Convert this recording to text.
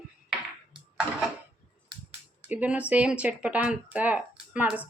ಇದನ್ನು ಸೇಮ್ ಚಟ್ಪಟ ಅಂತ ಮಾಡಿಸ್.